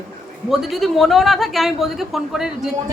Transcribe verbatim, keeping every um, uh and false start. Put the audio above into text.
বৌদি যদি মনেও না থাকে, আমি বৌদিকে ফোন করে।